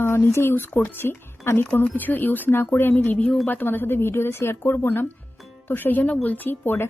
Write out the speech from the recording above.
নিজে ইউজ করছি। আমি কোনো কিছু ইউজ না করে আমি রিভিউ বা তোমাদের সাথে ভিডিওতে শেয়ার করব না, তো সেই জন্য বলছি প্রোডাক্ট।